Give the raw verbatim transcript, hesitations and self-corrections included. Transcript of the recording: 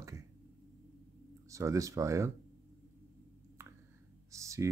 Okay, so this file C.